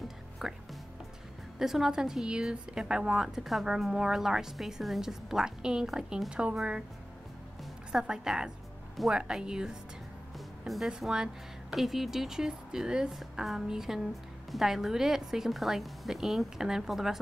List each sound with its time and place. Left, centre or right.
0.4 s speech: centre
1.6 s speech: centre
7.9 s speech: centre
10.9 s a woman's voice: centre